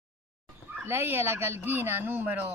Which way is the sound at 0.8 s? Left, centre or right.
Right.